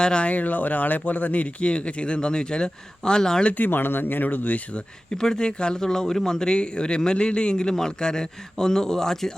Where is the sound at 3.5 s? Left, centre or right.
Left.